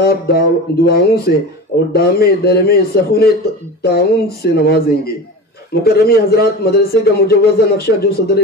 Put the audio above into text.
दुआओं से और दामे दरमे सखुने ताउन से नवाजेंगे। मुकर्रमी हज़रात, मदरसे का मुजव्वज़ा नक्शा जो सदर।